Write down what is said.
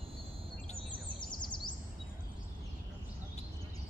Other.